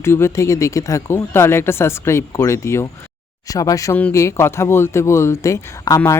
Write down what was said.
ইউটিউবে থেকে দেখে থাকো তাহলে একটা সাবস্ক্রাইব করে দিও। সবার সঙ্গে কথা বলতে বলতে আমার।